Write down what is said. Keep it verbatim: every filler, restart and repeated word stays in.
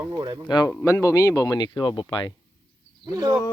โลได้มั้ง เอ้ามันบ่มีบ่มื้อนี้คือว่าบ่ไป มันเลิก